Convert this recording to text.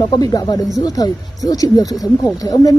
Có bị đọa vào đường dữ, thời dữ chịu nhiều sự thống khổ, thời ông lên.